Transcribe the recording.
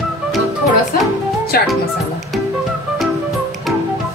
और थोड़ा सा चाट मसाला।